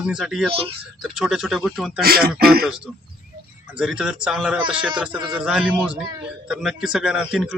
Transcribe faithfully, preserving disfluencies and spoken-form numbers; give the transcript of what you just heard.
मोजणीसाठी येतो तर छोट्या छोट्या गोष्टीहून तंटे आम्ही पाहत असतो. जर इथं जर चांगला आता शेतरस्त्याचं जर झाली मोजणी तर नक्की सगळ्यांना तीन किलो.